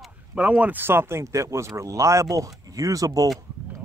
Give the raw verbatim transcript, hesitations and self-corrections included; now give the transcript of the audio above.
But I wanted something that was reliable, usable.